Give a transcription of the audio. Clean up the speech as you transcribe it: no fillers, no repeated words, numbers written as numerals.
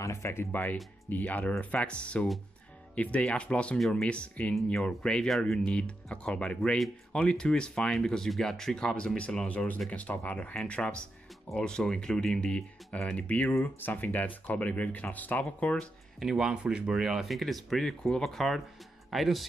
Unaffected by the other effects. So if they Ash Blossom your Miss in your graveyard, you need a Call by the Grave. Only 2 is fine because you got 3 copies of Miscellaneousaurus that can stop other hand traps, also including the Nibiru, something that Call by the Grave cannot stop, of course. And 1 Foolish Burial. I think it is pretty cool of a card. I don't see